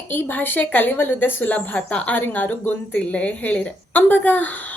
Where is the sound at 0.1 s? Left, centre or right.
Left.